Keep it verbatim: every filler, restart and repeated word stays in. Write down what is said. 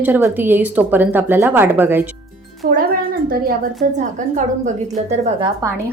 वरती येईस तोपर्यंत आपल्याला वाट बघायची. थोड्या वेळानंतर यावरचं झाकण काढून बघितलं तर बघा, पाणी.